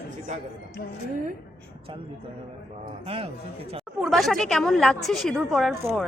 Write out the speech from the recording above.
পূর্বাশাকে কেমন লাগছে সিঁদুর পরার পর?